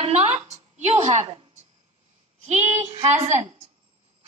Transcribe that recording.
Not, you haven't. He hasn't.